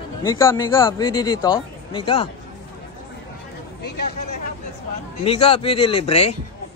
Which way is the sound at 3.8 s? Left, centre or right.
Left.